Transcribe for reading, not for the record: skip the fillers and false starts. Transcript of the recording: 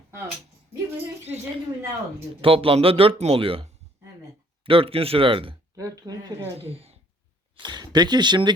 Ha. Bir gün üç gece düğüne oluyordu. Toplamda 4 mü oluyor? Evet. 4 gün sürerdi. 4 gün sürerdi. Peki şimdi.